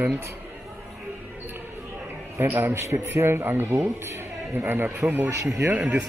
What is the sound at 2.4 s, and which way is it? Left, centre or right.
A man's voice, right.